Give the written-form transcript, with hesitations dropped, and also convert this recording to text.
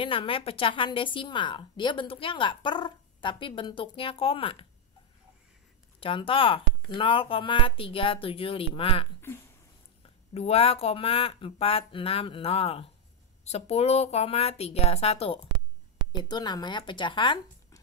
Ini namanya pecahan desimal. Dia bentuknya nggak per, tapi bentuknya koma. Contoh, 0,375, 2,460, 10,31. Itu namanya pecahan.